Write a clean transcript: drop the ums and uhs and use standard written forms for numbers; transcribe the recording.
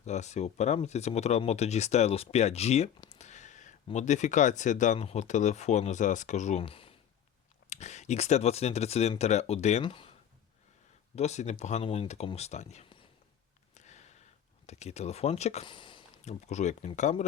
Зараз його параметри. Це Motorola Moto G Stylus 5G. Модифікація даного телефону, зараз скажу, XT2131-1. Досить непоганому він такому стані. Такий телефончик. Я покажу, як він камера.